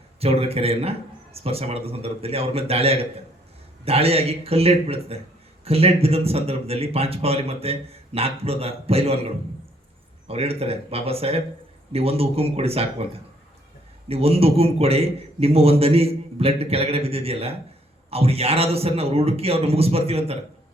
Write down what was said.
ಚೌಡರ ಕೆರೆಯನ್ನು ಸ್ಪರ್ಶ ಮಾಡಿದ ಸಂದರ್ಭದಲ್ಲಿ ಅವ್ರ ಮೇಲೆ ದಾಳಿ ಆಗುತ್ತೆ. ದಾಳಿಯಾಗಿ ಕಲ್ಲೇಟ್ ಬೀಳ್ತದೆ. ಕಲ್ಲೇಟ್ ಬಿದ್ದಂಥ ಸಂದರ್ಭದಲ್ಲಿ ಪಾಂಚ್ಪಾವಲಿ ಮತ್ತು ನಾಗ್ಪುರದ ಪೈಲ್ವಾನ್ಗಳು ಅವ್ರು ಹೇಳ್ತಾರೆ, ಬಾಬಾ ಸಾಹೇಬ್, ನೀವು ಒಂದು ಹುಕುಂ ಕೊಡಿ ಸಾಕು ಅಂತ. ನೀವು ಒಂದು ಹುಕುಂ ಕೊಡಿ, ನಿಮ್ಮ ಒಂದನಿ ಬ್ಲಡ್ ಕೆಳಗಡೆ ಬಿದ್ದಿದೆಯಲ್ಲ, ಅವ್ರು ಯಾರಾದರೂ ಸರ್ ನಾವು ಹುಡುಕಿ ಅವ್ರನ್ನ ಮುಗಿಸ್ಬರ್ತೀವಿ ಅಂತಾರೆ.